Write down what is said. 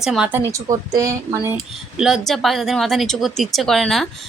মাথা নিচু করতে মানে লজ্জা পায়, তাদের মাথা নিচু করতে ইচ্ছে করে না।